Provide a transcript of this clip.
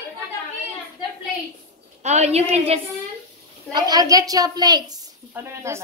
For the kids, their plates. Oh, you can just... I'll get you plates. Ano yun?